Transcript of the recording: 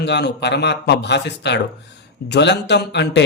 గాను పరమాత్మ భాసిస్తాడు. జ్వలంతం అంటే